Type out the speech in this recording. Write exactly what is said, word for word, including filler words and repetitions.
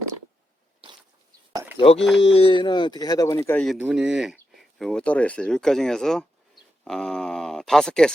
여기는 어떻게 하다 보니까 이게 눈이 요거 떨어졌어요. 여기까지 해서 어, 다섯 개.